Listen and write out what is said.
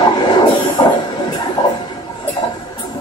(no speech)